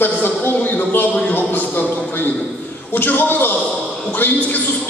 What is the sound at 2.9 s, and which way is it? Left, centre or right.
Speech, left.